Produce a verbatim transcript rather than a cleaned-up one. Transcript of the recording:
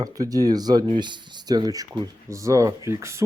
Тоді задню стіночку зафіксую.